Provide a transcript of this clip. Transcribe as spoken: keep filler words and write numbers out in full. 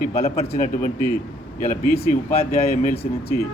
బలపరిచినటువంటి ఇలా బీసీ ఉపాధ్యాయ ఎమ్మెల్సీ నుంచి.